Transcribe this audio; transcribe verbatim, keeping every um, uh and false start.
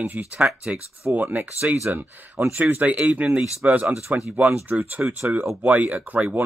His tactics for next season. On Tuesday evening, the Spurs under twenty-ones drew two two away at Cray.